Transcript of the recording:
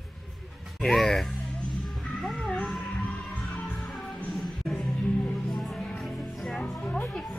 Yeah.